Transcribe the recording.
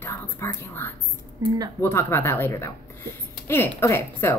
McDonald's parking lots. No. We'll talk about that later, though. Anyway, okay, so